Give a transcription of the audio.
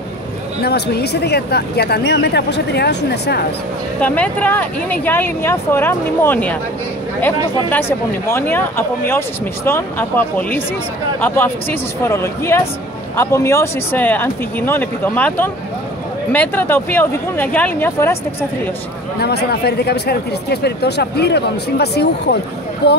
Να μας μιλήσετε για τα νέα μέτρα, πώς επηρεάζουν εσάς. Τα μέτρα είναι για άλλη μια φορά μνημόνια. Έχουμε χορτάσει από μνημόνια, από μειώσεις μισθών, από απολύσεις, από αυξήσεις φορολογίας, από μειώσεις ανθυγιεινών επιδομάτων. Μέτρα τα οποία οδηγούν για άλλη μια φορά στην εξαθλίωση. Να μας αναφέρετε κάποιες χαρακτηριστικές περιπτώσεις απλήρωτων συμβασιούχων που